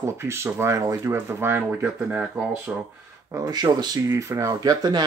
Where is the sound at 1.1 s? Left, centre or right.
Right.